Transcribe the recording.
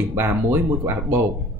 បាទ 1 1ក្បាលបូក។